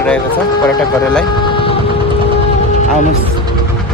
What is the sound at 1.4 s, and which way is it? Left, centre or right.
Vehicle, centre.